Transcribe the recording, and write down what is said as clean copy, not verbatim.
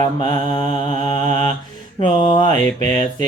มา 180